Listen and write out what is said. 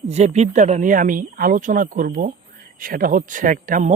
যে বিদ্যাটা নিয়ে আমি আলোচনা করব সেটা হচ্ছে একটা।